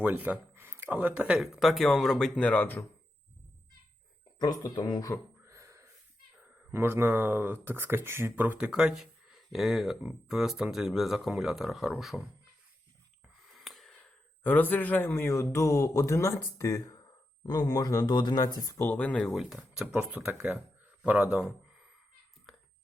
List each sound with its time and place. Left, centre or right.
0.5 s a sound: right
0.9 s speech: right
1.4 s speech: centre
2.4 s speech: left
4.6 s speech: left
5.5 s gasp: right
6.7 s speech: right
8.5 s speech: centre
13.5 s a sound: centre
14.0 s a man's voice: left
17.4 s speech: left
18.8 s speech: left
19.3 s speech: centre